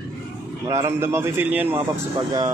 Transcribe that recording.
Mararamdaman, mafe-feel niyo yan mga paps pag